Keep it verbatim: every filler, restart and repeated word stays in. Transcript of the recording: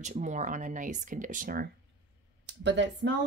More on a nice conditioner. But that smell.